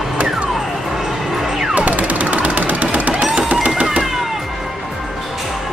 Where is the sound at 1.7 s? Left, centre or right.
Right.